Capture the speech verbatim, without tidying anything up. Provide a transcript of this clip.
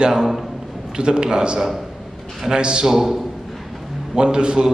Down to the plaza and I saw wonderful.